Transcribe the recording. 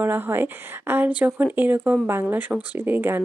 করা হয়। আর যখন এরকম বাংলা সংস্কৃতির গান।